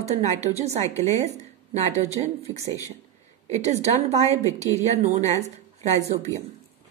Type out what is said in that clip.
The nitrogen cycle is nitrogen fixation. It is done by a bacteria known as rhizobium.